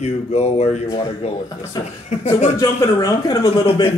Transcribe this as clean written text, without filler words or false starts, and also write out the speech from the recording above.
You go where you want to go with this one. So we're jumping around kind of a little bit.